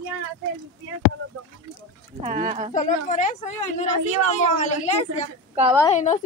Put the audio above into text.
Iban a hacer limpieza los domingos. Ah. Solo por eso iban, no era así, no iban a la iglesia. Cabal, y no.